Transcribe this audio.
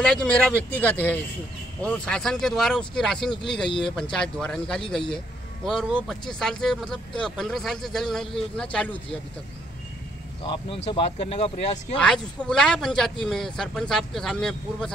कि मेरा व्यक्तिगत है इसमें, और शासन के द्वारा उसकी राशि निकली गई है, पंचायत द्वारा निकाली गई है, और वो 25 साल से मतलब 15 साल से जल नल योजना चालू थी अभी तक। तो आपने उनसे बात करने का प्रयास किया? आज उसको बुलाया पंचायती में, सरपंच साहब के सामने, पूर्व।